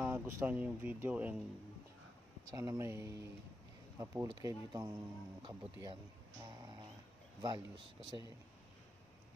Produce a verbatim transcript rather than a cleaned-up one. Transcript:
Magustuhan niyo yung video and sana may mapulot kayo ditong kabutihan, uh, values, kasi.